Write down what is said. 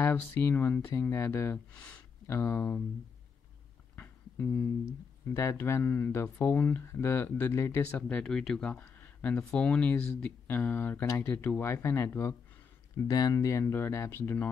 Have seen one thing that that when the phone, the latest update Ituka, when the phone is connected to Wi-Fi network, then the Android apps do not